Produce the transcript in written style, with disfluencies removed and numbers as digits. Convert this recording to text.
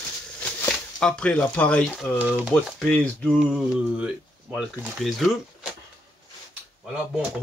Après, là, pareil, boîte PS2, voilà, que du PS2. Voilà, bon, on